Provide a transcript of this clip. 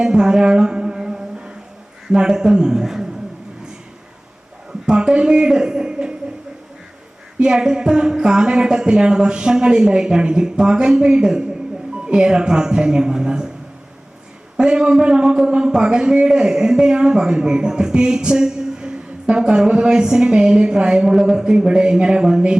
ധാരാളം നടത്തുന്നുണ്ട്. പകൽ വീട് ഈ അടുത്ത കാലഘട്ടത്തിലാണ്, വർഷങ്ങളിലായിട്ടാണ് ഈ പകൽ വീട് ഏറെ പ്രാധാന്യം വന്നത്. അതിനു മുമ്പ് നമുക്കൊന്നും പകൽ വീട് എന്തിനാണ് പകൽ വീട്? പ്രത്യേകിച്ച് നമുക്ക് 60 വയസ്സിന് മേലെ പ്രായമുള്ളവർക്ക് ഇവിടെ ഇങ്ങനെ വന്നിരിക്കും.